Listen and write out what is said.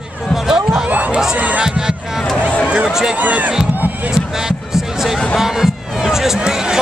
Football.com and QueenCityHigh.com. Here with Jake Roque, defensive back for the St. Xavier Bombers, who just beat